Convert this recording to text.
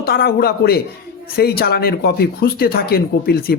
তাড়াহুড়া করে সেই চালানের কপি খুঁজতে থাকেন কপিল।